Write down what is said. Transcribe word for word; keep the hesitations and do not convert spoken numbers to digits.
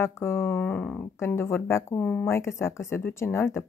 Dacă când vorbea cu maică-sa că se duce în altă